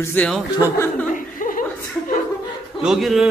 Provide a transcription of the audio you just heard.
글쎄요, 저 여기를.